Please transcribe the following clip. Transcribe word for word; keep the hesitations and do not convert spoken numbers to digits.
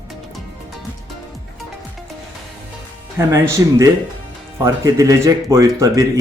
Hemen şimdi fark edilecek boyutta bir